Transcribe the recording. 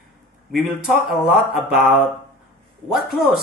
We will talk a lot about what clothes.